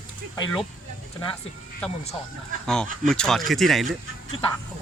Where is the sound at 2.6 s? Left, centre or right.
Centre.